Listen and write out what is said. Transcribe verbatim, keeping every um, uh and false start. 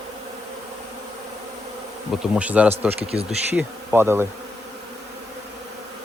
Бо тому що зараз трошки якісь дощі падали.